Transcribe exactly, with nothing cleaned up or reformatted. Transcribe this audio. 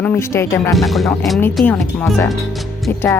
মিষ্টি আইটেম রান্না করলে এমনিতেই অনেক মজা। এটা।